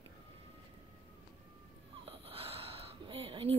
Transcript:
Man, I need.